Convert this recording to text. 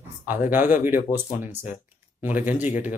அதுக்காக video post பண்ணுங்கள் sir. உங்களை கெஞ்சி கேட்டுக்கிறேன்.